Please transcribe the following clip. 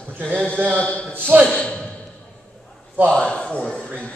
Put your hands down and slate. 5, 4, 3,